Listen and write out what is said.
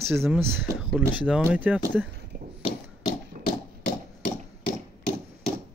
Masjidimiz qurilishi davom etyapti.